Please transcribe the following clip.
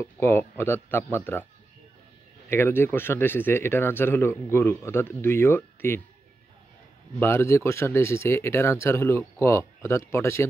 ক, অর্থাৎ তাপমাত্রা। 11 যে কোশ্চেনটা এসেছে এটার আনসার হলো গরু, অর্থাৎ 2 ও 3। 12 যে কোশ্চেনটা এসেছে এটার আনসার হলো ক, অর্থাৎ পটাশিয়াম।